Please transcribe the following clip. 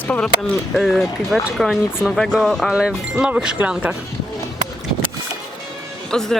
Z powrotem piweczko, nic nowego, ale w nowych szklankach. Pozdrawiam.